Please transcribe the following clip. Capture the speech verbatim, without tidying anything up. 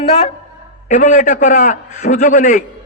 না এবং এটা করা সুযোগও নেই।